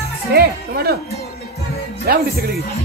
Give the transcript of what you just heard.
ए tomato या म्हणते सगळी.